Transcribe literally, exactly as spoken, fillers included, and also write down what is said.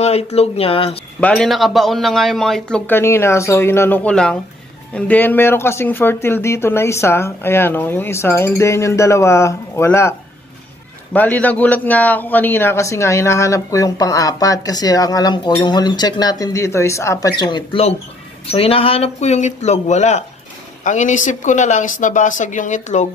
Itlog niya. Bali nakabaon na nga yung mga itlog kanina, so inano ko lang. And then meron kasing fertile dito na isa. Ayan o, yung isa. And then yung dalawa, wala. Bali nagulat nga ako kanina kasi nga hinahanap ko yung pang-apat. Kasi ang alam ko, yung huling check natin dito is apat yung itlog. So hinahanap ko yung itlog, wala. Ang inisip ko na lang is nabasag yung itlog.